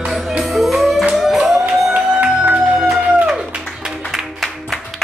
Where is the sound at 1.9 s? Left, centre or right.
Right.